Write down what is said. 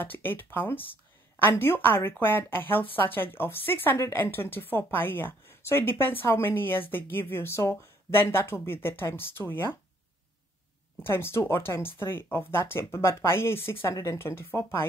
£38, and you are required a health surcharge of 624 per year. So it depends how many years they give you. So then that will be the times 2, yeah? Times 2 or times 3 of that, but per year is 624 per